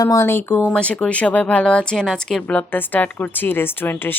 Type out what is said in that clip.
আসসালামু আলাইকুম, আশা করি সবাই ভালো আছেন। আজকের ব্লগটা স্টার্ট করছি রেস্টুরেন্টের।